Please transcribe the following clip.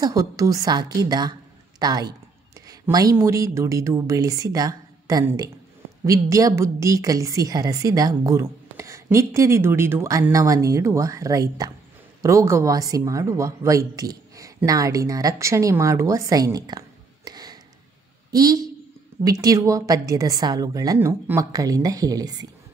ಹೊತ್ತು ಸಾಕಿದ ತಾಯಿ, ಮೈಮುರಿ ದುಡಿದು ಬೆಳೆಸಿದ ತಂದೆ, ವಿದ್ಯಾಬುದ್ಧಿ ಕಲಿಸಿ ಹರಸಿದ ಗುರು, ನಿತ್ಯದಿ ದುಡಿದು ಅನ್ನವ ನೀಡುವ ರೈತ, ರೋಗವಾಸಿ ಮಾಡುವ ವೈದ್ಯೆ, ನಾಡಿನ ರಕ್ಷಣೆ ಮಾಡುವ ಸೈನಿಕ. ಈ ಬಿಟ್ಟಿರುವ ಪದ್ಯದ ಸಾಲುಗಳನ್ನು ಮಕ್ಕಳಿಂದ ಹೇಳಿಸಿ.